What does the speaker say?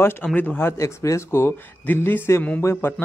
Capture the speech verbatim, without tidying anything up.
First Amrit Bharat express को दिल्ली से मुंबई, पटना।